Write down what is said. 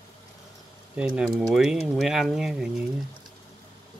Đây là muối, muối ăn nhé cả nhà nhé.